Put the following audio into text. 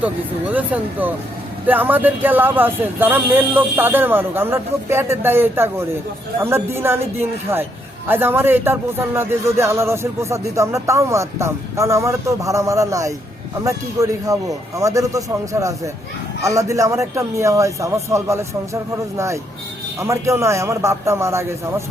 তো কিছু বুঝেছেন তো? আমাদেরকে লাভ আছে, যারা মেন লোক তাদের মারুক, আমরা তো পেটের দায়ে এটা করে, আমরা দিন আনি দিন খাই। আজ আমার এটার প্রচার না দিয়ে যদি আনারসের প্রচার দিত আমরা তাও মারতাম, কারণ আমার তো ভাড়া মারা নাই, আমরা কি করে খাবো? আমাদেরও তো সংসার আছে। আল্লাহ দিলে আমার একটা মেয়ে হয়েছে, আমার সলবালের সংসার খরচ নাই, আমার কেউ নাই, আমার বাপটা মারা গেছে, আমার।